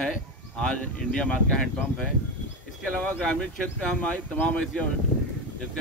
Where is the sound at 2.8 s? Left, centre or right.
Left.